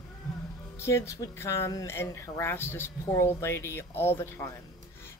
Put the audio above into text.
Kids would come and harass this poor old lady all the time.